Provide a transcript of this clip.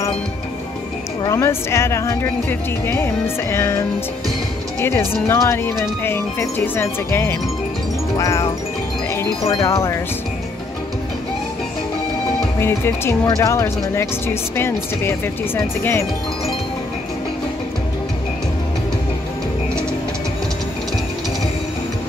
We're almost at 150 games, and it is not even paying 50 cents a game. Wow, $84. We need 15 more dollars in the next two spins to be at 50 cents a game.